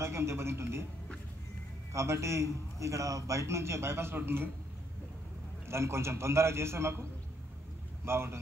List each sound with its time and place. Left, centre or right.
0.0 s a man's voice: right
1.9 s a man's voice: right
5.7 s a man's voice: right